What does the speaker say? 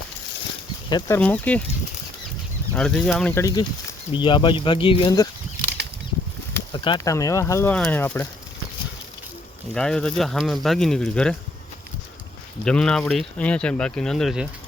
ખેતર મૂકી અડધી જો આમણી ચડી ગઈ, બીજું આ બાજુ ભાગી આવી અંદર. કાંટામાં એવા હાલવાના છે આપણે. ગાયો તો જો સામે ભાગી નીકળી ઘરે. જમના આપણી અહીંયા છે, બાકીની અંદર છે.